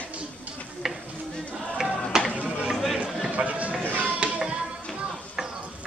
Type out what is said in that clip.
이분은 이제 가죽.